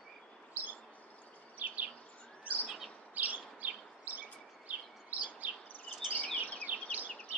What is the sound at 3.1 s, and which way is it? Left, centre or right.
Bird, right.